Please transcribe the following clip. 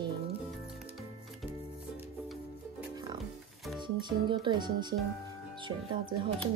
好，星星就对星星，选到之后就。